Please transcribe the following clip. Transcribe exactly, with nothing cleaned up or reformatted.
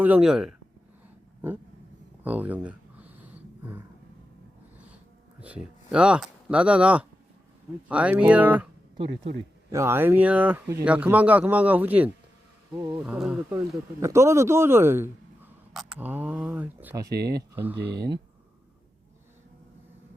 정렬. 응? 좌우 정렬. 응. 그렇지. 야, 나다, 나. I'm here. 도리 도리. 야, I'm here. 야, 후진, 후진. 그만 가, 그만 가, 후진. 오, 떨어진다, 떨어진다, 떨어진다. 야, 떨어져, 떨어져. 아, 다시 전진.